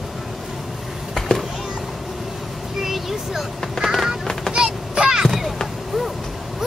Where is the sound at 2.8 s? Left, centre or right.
Centre.